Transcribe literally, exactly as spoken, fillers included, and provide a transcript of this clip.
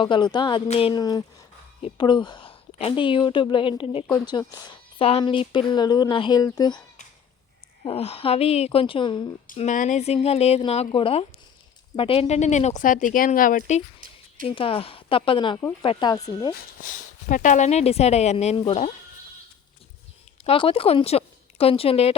అవ్వగలుగుతాం. అది నేను ఇప్పుడు అంటే యూట్యూబ్లో ఏంటంటే కొంచెం ఫ్యామిలీ, పిల్లలు, నా హెల్త్ అవి కొంచెం మేనేజింగ్గా లేదు నాకు కూడా. బట్ ఏంటంటే నేను ఒకసారి దిగాను కాబట్టి ఇంకా తప్పదు నాకు, పెట్టాల్సిందే. పెట్టాలనే డిసైడ్ అయ్యాను నేను కూడా. కాకపోతే కొంచెం కొంచెం లేట్.